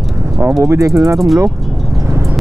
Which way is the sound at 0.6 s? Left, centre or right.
Right.